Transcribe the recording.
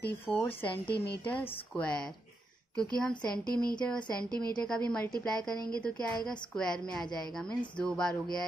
Centimetre square, क्योंकि हम centimetre और सेंटीमीटर का भी मल्टीप्लाई करेंगे तो क्या आएगा, स्क्वायर में आ जाएगा, मीन्स दो बार हो गया।